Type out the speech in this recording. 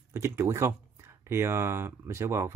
Có chính chủ hay không. Thì mình sẽ vào.